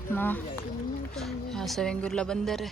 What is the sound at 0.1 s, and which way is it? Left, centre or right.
A woman's voice, centre.